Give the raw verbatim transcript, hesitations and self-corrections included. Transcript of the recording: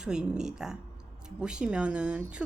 입니다. 보시면은.